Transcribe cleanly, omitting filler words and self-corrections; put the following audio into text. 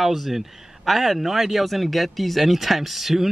I had no idea I was gonna get these anytime soon.